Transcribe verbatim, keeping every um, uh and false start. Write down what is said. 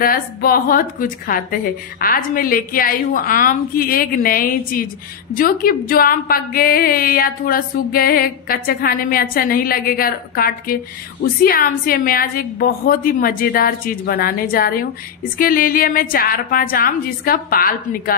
रस बहुत कुछ खाते हैं। आज मैं लेके आई हूँ आम की एक नई चीज, जो कि जो आम पक गए हैं या थोड़ा सूख गए हैं, कच्चा खाने में अच्छा नहीं लगेगा काट के, उसी आम से मैं आज एक बहुत ही मजेदार चीज बनाने जा रही हूँ। इसके लिए लिए मैं चार पांच आम जिसका पाल्प निकाल।